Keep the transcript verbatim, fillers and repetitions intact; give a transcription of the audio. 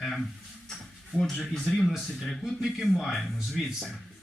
М. Отже, із рівності трикутники маємо звідси.